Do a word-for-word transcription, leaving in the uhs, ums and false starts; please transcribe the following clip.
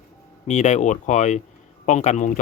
มีไดโอดคอยป้องกันวงจ